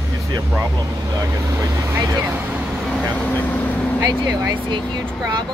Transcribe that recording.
You see a problem, I guess, the way DCF I do. handle things? I do. I see a huge problem.